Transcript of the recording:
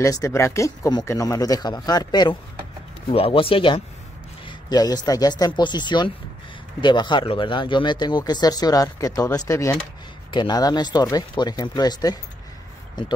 Este braque como que no me lo deja bajar, pero lo hago hacia allá y ahí está, ya está en posición de bajarlo, ¿verdad? Yo me tengo que cerciorar que todo esté bien, que nada me estorbe. Por ejemplo este.